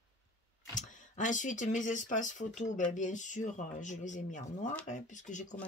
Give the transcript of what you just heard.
Ensuite, mes espaces photos, ben, bien sûr, je les ai mis en noir, hein, puisque j'ai commencé.